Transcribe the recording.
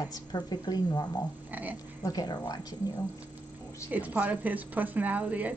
That's perfectly normal. Oh, yeah. Look at her watching you. It's part of his personality, I